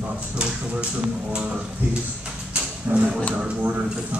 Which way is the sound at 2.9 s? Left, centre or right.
Right.